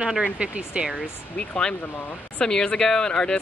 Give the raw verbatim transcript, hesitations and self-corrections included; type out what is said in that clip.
hundred fifty stairs. We climbed them all. Some years ago, an artist